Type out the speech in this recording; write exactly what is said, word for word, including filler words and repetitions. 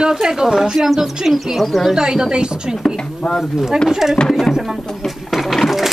Do tego wrzuciłam do skrzynki. Okej. Tutaj do tej skrzynki. Bardzo. Tak mi szeryf powiedział, że mam to wrzucić.